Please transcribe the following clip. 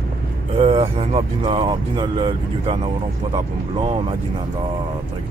احنا هنا بدينا الفيديو تاعنا و rond-point تاع Pont Blanc، مع دينا على طريق.